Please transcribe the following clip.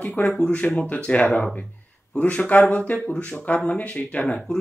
কি করে পুরুষের মতো চেহারা হবে? পুরুষকার বলতে পুরুষকার মানে সেইটা নয়।